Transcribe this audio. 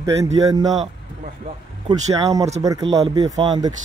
المتابعين ديالنا. مرحبا. كلشي عامر تبارك الله، البيفان داك.